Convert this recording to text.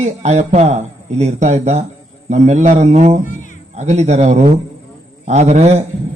ಆಯಪ್ಪ ಇಲ್ಲಿ ಇರ್ತಾ ಇದ್ದ. ನಮ್ಮೆಲ್ಲರನ್ನು ಅಗಲಿದ್ದಾರೆ ಅವರು. ಆದರೆ.